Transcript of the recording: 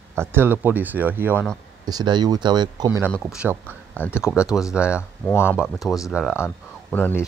I tell the police, yo, here, you know, you see that youth weh come inna mi cup shop and tek up that $1,000, mi want back mi $1,000 and unu need